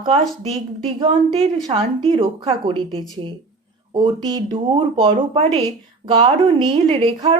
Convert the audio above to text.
আকাশ দিগদিগন্তের শান্তি রক্ষা করিতেছে। অতি দূর পরপারে গাঢ় নীল রেখার।